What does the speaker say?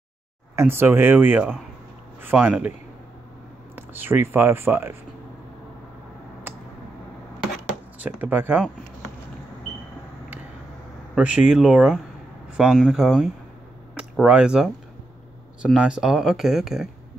And so here we are, finally, Street Fighter 5. Check the back out. Rashid, Laura, Fang Necalli, Rise Up. It's a nice art. Okay, okay.